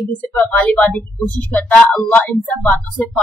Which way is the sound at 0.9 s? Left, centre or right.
Left.